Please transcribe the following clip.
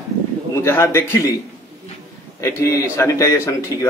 ମୁଁ ଯାହା ଦେଖିଲି, ଏଠି ସାନିଟାଇଜେସନ ଠିକ।